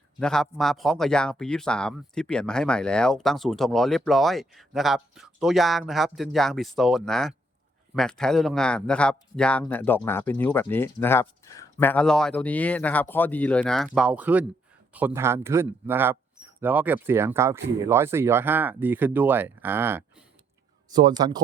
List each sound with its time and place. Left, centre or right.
0.2 s speech: centre